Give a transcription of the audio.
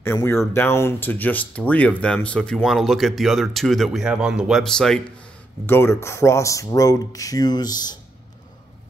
And we are down to just 3 of them. So if you want to look at the other 2 that we have on the website, go to Crossroad Cues